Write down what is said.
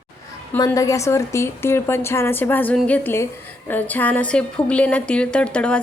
मंद गॅसवरती तीळ पण छान असे भाजून घेतले. छान असे फुगले ना तीळ, तडतड.